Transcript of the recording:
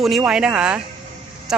นี้ไว้นะคะ